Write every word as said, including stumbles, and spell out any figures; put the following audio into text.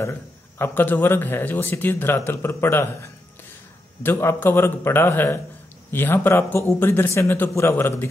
आपका जो वर्ग है वो क्षितिज धरातल पर पड़ा है। जब आपका वर्ग पड़ा है, यहाँ पर आपको ऊपरी दृश्य में तो पूरा वर्ग दिख।